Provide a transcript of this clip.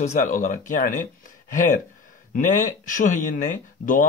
Sözel olarak yani her ne şu هي ne? Doğal.